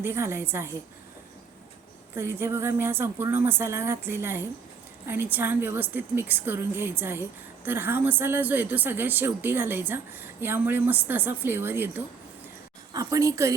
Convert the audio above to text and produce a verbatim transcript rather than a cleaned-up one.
घालायचा आहे. तर इथे बघा, मी हा संपूर्ण मसाला घातलेला आहे आणि छान व्यवस्थित मिक्स करून घ्यायचा आहे. तर हा मसाला जो आहे तो सगळ्यात शेवटी घालायचा, यामुळे मस्त असा फ्लेवर येतो. आपण ही करी.